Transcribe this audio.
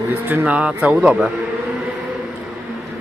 Jest czynna całą dobę.